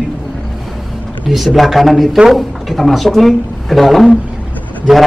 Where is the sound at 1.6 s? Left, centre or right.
Centre.